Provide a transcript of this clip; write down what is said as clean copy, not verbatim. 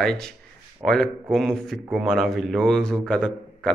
Olha como ficou maravilhoso, cada